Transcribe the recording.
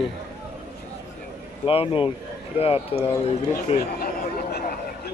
Glavnog kreatora ove grupe.